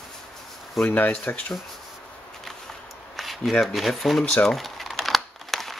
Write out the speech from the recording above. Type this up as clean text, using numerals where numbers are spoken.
Really nice texture. You have the headphone themselves.